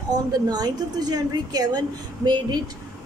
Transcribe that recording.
On the 9th of the January, Kevin made it.